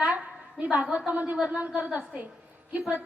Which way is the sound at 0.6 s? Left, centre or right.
Right.